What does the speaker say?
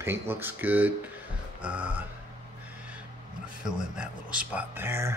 Paint looks good. I'm gonna fill in that little spot there.